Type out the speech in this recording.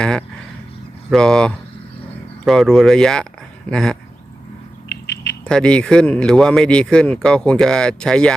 ฮะ รอดูระยะนะฮะ ถ้าดีขึ้นหรือว่าไม่ดีขึ้นก็คงจะใช้ยา